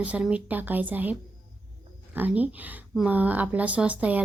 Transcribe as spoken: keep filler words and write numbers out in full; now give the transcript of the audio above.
मीठ टाकायचं आहे आणि मग आपला सॉस तयार.